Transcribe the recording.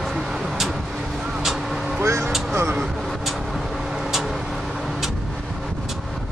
По иллюминатору.